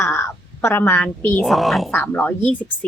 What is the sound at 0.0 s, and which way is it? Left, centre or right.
A woman's voice, centre.